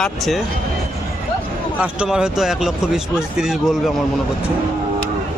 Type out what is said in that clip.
আছে কাস্টমার হয়তো 1 লক্ষ 20, 25, 30 বলবে আমার মনে করছে।